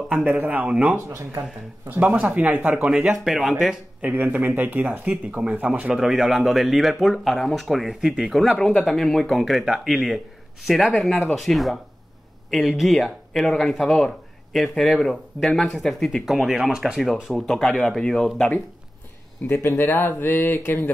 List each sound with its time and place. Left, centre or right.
0.1 s speech: right
0.9 s speech: right
2.1 s speech: right; by 3.7 s centre
4.1 s speech: right
5.9 s speech: centre
19.4 s speech: left